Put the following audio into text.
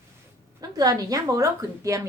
ลางเทื่อนี่ยามบ่เลาขึ้นเตียง